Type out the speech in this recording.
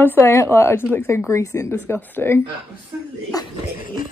I'm saying it like I just look so greasy and disgusting. Absolutely.